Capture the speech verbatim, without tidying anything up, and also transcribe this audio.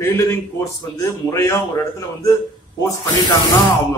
Tailoring course வந்து முறையா ஒரு இடத்துல வந்து கோர்ஸ் பண்ணிட்டாங்கன்னா அவங்க.